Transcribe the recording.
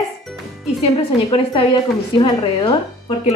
Y siempre soñé con esta vida con mis hijos alrededor, porque